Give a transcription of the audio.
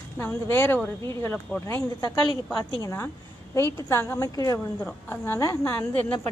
நான் வந்து வேறு ஒரு வீடியோவில் போடுறேன். இந்த தக்காளிக்கு பார்த்தீங்கன்னா வெயிட்டு தாங்காமல் கீழே விழுந்துடும். அதனால் நான் வந்து என்ன